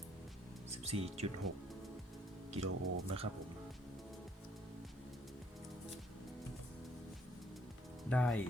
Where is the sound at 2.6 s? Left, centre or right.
Right.